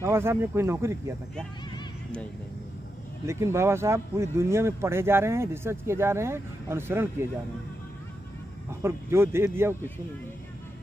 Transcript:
बाबा साहब ने कोई नौकरी किया था क्या? नहीं नहीं नहीं। लेकिन बाबा साहब पूरी दुनिया में पढ़े जा रहे हैं, रिसर्च किए जा रहे हैं, अनुसरण किए जा रहे हैं, और जो दे दिया वो किसी ने नहीं।